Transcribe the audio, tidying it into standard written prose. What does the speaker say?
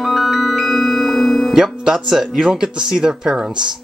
Yep, that's it. You don't get to see their parents.